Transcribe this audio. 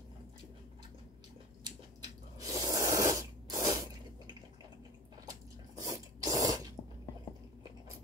(no speech)